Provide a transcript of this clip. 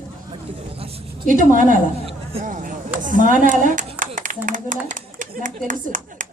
ఇటు మానాల, మానాల సనగుల నాకు తెలుసు.